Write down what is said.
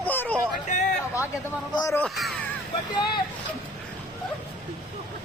મારો મારો.